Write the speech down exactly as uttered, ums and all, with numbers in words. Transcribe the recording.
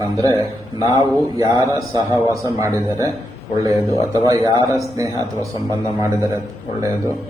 ಅಂದರೆ, ನಾವು ಯಾರ ಸಹವಾಸ ಮಾಡಿದರೆ ಒಳ್ಳೆಯದು ಅಥವಾ ಯಾರ ಸ್ನೇಹ ಅಥವಾ ಸಂಬಂಧ ಮಾಡಿದರೆ ಒಳ್ಳೆಯದು.